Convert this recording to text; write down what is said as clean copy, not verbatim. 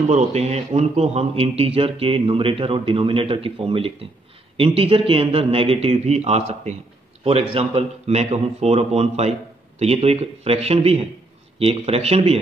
Number होते हैं उनको हम इंटीजर के न्यूमरेटर और डिनोमिनेटर की फॉर्म में लिखते हैं। इंटीजर के अंदर नेगेटिव भी आ सकते हैं। फॉर एग्जांपल मैं कहूँ 4/5, तो ये तो एक फ्रैक्शन भी है, ये एक फ्रैक्शन भी है।